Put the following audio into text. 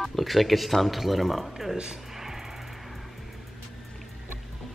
Looks like it's time to let him out, guys.